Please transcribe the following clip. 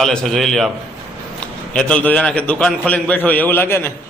ચાલે છે, જોઈ લ્યો આપ. હેતલ તો જાણે કે દુકાન ખોલીને બેઠો હોય એવું લાગે ને.